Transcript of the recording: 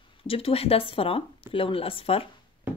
جبت وحده صفراء في اللون الأصفر.